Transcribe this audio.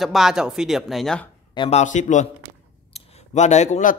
Cho ba chậu phi điệp này nhá, em bao ship luôn. Và đấy cũng là.